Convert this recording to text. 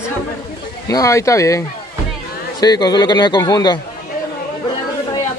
No, ahí está bien. Sí, con solo que no se confunda.